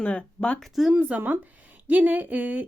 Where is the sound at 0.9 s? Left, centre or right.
Right.